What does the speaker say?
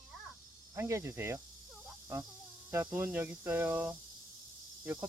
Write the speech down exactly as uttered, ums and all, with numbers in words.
한 개 주세요. 어. 자, 돈 여기 있어요. 이거.